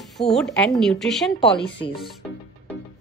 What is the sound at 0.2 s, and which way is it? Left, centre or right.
Speech, centre.